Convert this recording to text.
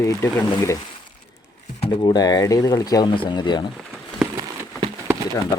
വെയിറ്റൊക്കെ ഉണ്ടെങ്കിലേ അതിന്റെ കൂടെ ആഡ് ചെയ്ത് കളിക്കാവുന്ന സംഗതിയാണ്. ഇത്.